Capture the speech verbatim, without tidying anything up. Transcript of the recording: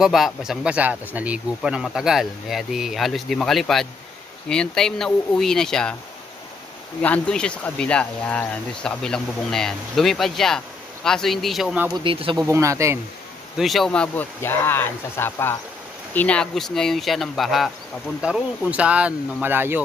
Baba, basang-basa, tapos naligo pa ng matagal. Kaya di, halos di makalipad. Ngayon time na uuwi na siya, andun siya sa kabila. Ayan, andun siya sa kabilang bubong na yan. Lumipad siya. Kaso hindi siya umabot dito sa bubong natin. Doon siya umabot. Yan, sa sapa. Inagos ngayon siya ng baha. Papunta roon kung saan, no malayo.